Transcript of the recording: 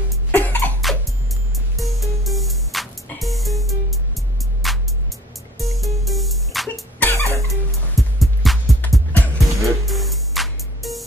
(no speech)